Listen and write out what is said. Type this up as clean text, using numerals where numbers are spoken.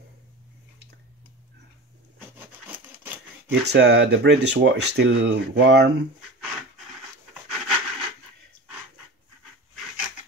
It's the bread is still warm.